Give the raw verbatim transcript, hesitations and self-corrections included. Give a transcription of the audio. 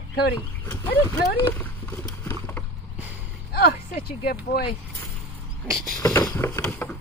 Cody. Get it, Cody. Oh, such a good boy.